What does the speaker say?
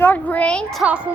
Rain taxıl.